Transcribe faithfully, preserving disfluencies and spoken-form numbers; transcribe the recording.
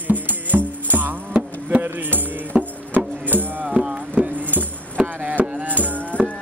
ආදරේ රුචිරානනේ.